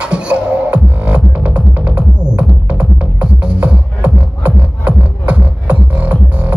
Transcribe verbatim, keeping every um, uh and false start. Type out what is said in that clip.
(no speech)